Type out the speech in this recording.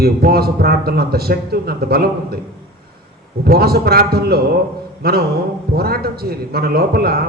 ఉపవాస ప్రార్థనలో అంత శక్తి ఉంది, అంత బలం ఉంది. ఉపవాస ప్రార్థనలో మనం పోరాటం చేయాలి. మన లోపల.